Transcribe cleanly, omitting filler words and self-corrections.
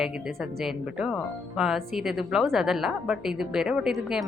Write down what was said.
ಆಗಿದೆ ಸಂಜೆ ಅಂದ್ಬಿಟ್ಟು. ಸೀರೆದು ಬ್ಲೌಸ್ ಅದಲ್ಲ, ಬಟ್ ಇದು ಬೇರೆ. ಬಟ್ ಇದಕ್ಕೆ.